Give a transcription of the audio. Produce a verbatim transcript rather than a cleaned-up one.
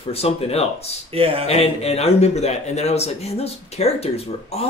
For something else. Yeah. And and I remember that, and then I was like, man, those characters were awesome.